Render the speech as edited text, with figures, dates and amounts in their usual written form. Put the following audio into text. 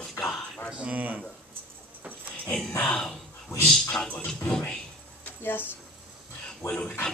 Of God. And now we struggle to pray. Yes. When we come